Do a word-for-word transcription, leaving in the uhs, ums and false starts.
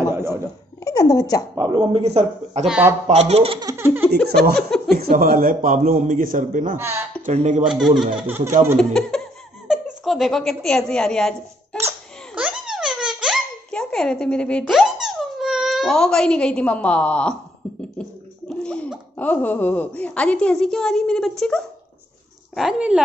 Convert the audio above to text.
जाओ जाओ जाओ। गंदा बच्चा। पाब्लो मम्मी के सर, अच्छा पा, पाब्लो एक सवाल एक सवाल है, पाब्लो मम्मी के सर पे ना चढ़ने के बाद बोल रहा है तो उसको क्या बोलेंगे? इसको देखो कितनी हंसी आ रही है आज। क्या कह रहे थे मेरे बेटे? ओ कहीं नहीं गई थी मम्मा। ओहो हो, आज इतनी हंसी क्यों आ रही है मेरे बच्चे को? आज मेरे।